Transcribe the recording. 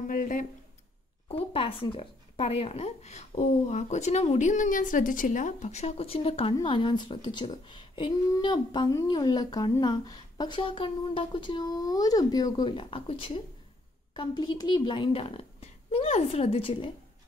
നമ്മളുടെ കോ പാസഞ്ചർ പറയാണ്, ഓ ആ കൊച്ചിന്റെ മുടിയൊന്നും ഞാൻ ശ്രദ്ധിച്ചില്ല, പക്ഷെ ആ കൊച്ചിന്റെ കണ്ണാണ് ഞാൻ ശ്രദ്ധിച്ചത്, എന്നാ ഭംഗിയുള്ള കണ്ണാ, പക്ഷെ ആ കണ്ണുകൊണ്ട് ആ കൊച്ചിന് ഒരു ഉപയോഗവുമില്ല, ആ കൊച്ച് കംപ്ലീറ്റ്ലി ബ്ലൈൻഡാണ്. നിങ്ങളത് ശ്രദ്ധിച്ചില്ലേ?